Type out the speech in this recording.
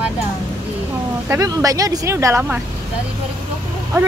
Padang. Oh, tapi mbaknya di sini udah lama? Dari 2020. Oh,